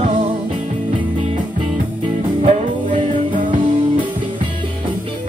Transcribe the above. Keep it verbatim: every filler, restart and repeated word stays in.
Oh, we're alone.